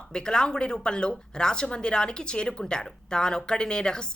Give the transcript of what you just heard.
వికలాంగుడి రూపంలో రాజమందిరానికి చేరుకుంటాడు. తానొక్కడినే రహస్య.